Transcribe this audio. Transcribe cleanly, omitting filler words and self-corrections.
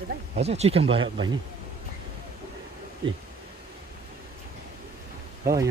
हजुर, चिकन भयो बहिनी। ए।